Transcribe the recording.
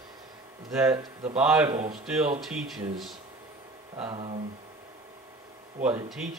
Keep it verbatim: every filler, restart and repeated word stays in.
That the Bible still teaches um, what it teaches.